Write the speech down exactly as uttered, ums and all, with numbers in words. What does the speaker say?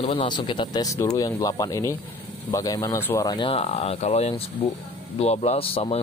Teman-teman, langsung kita tes dulu yang delapan ini bagaimana suaranya. Kalau yang dua belas sama.